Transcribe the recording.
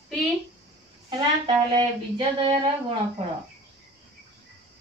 P ହେଲା। ତାହେଲେ ବୀଜଦ୍ୱୟର ଗୁଣଫଳ।